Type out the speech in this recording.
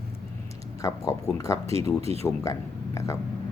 ครับขอบคุณครับที่ดูที่ชมกันนะครับ